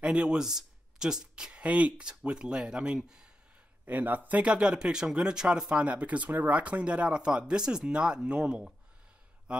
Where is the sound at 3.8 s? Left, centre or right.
Right.